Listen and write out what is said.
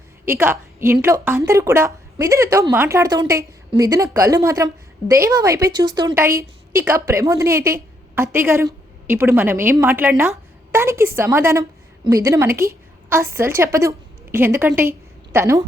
ఇక ఇంట్లో అందరూ కూడా మిథునతో మాట్లాడుతూ ఉంటే మిథున కళ్ళు మాత్రం దేవా వైపే చూస్తూ ఉంటాయి. ఇక ప్రమోదిని అయితే, అత్తయ్య గారు ఇప్పుడు మనం ఏం మాట్లాడినా దానికి సమాధానం మిథున మనకి అస్సలు చెప్పదు. ఎందుకంటే తను